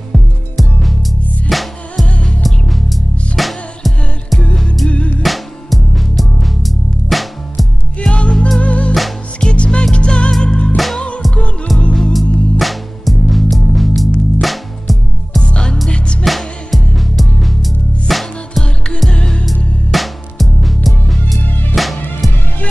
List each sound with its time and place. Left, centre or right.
0.6 s music: centre
4.8 s music: left
5.2 s music: centre
8.0 s music: left
11.9 s music: centre
15.4 s music: centre
16.3 s music: centre